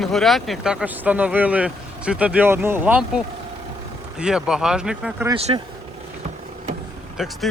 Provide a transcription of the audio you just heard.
Курятник, також встановили світодіодну лампу. Є багажник на криші. Текстиль.